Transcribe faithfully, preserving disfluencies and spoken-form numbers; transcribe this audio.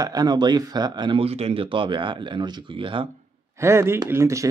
أنا ضايفها، أنا موجود عندي طابعه الآن اورجيكم إياها، هذه اللي انت شايفها.